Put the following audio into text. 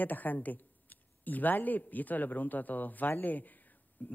Tajante. Y vale, y esto lo pregunto a todos, ¿vale?